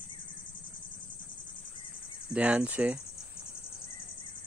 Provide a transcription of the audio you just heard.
ध्यान से।